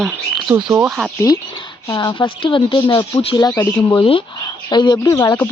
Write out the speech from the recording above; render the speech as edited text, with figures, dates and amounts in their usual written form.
So happy. First வந்துட்டு இந்த பூச்சியெல்லாம் கடிக்கும்போது இது எப்படி வளர்க்க.